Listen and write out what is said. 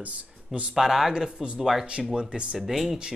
Nos parágrafos do artigo antecedente,